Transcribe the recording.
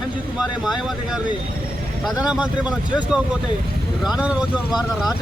కుమారి మాయావతి గారిని ప్రధానమంత్రి మనం చేసుకోకపోతే రానున్న రోజు భారత రాజ్య.